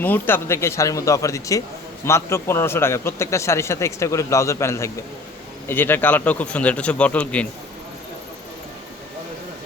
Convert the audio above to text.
মুহূর্তে আপনাদেরকে শাড়ির মধ্যে অফার দিচ্ছি মাত্র 1500 টাকায়। প্রত্যেকটা শাড়ির সাথে এক্সট্রা করে ব্লাউজের প্যানেল থাকবে। এই যেটার কালারটাও খুব সুন্দর, এটা হচ্ছে বটল গ্রিন।